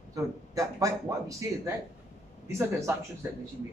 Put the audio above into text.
So that, but what we say is that these are the assumptions that we.